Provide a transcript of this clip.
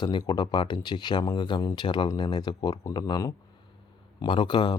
అన్నీ కూడా పాటించి క్షేమంగా గమ్యం చేరాలని నేనైతే కోరుకుంటున్నాను. మరొక.